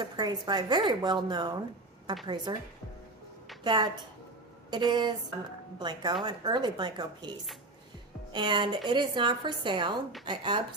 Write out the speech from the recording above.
Appraised by a very well-known appraiser that it is Blenko, an early Blenko piece, and it is not for sale. I